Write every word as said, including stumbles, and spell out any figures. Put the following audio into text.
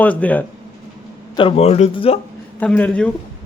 દે. તારું મોઢું તો જો, તમને જેવું.